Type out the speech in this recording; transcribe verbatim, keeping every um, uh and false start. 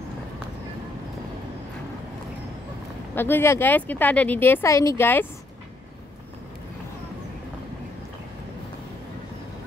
Bagus ya guys, kita ada di desa ini guys.